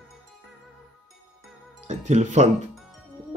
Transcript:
Telefant.